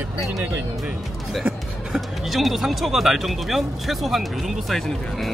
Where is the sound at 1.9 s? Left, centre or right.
Centre.